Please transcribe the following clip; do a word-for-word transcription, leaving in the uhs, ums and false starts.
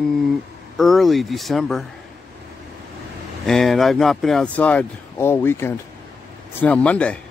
Early December, and I've not been outside all weekend. It's now Monday.